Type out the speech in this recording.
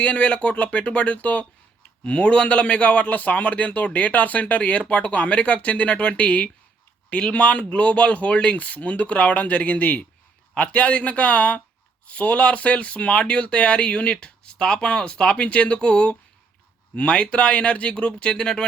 15,000 కోట్ల పెట్టుబడితో 300 మెగావాట్ల సామర్థ్యంతో డేటా సెంటర్ ఏర్పాటుకు అమెరికాకు చెందినటువంటి టిల్మాన్ గ్లోబల్ హోల్డింగ్స్ ముందుకు రావడం జరిగింది. అత్యాధునిక solar cells module తయారీ యూనిట్ స్థాపించేందుకు మైత్రా ఎనర్జీ గ్రూప్ చెందినటువంటి